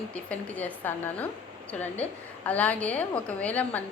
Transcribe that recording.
టిఫిన్కి చేస్తాను చూడండి. అలాగే ఒకవేళ మన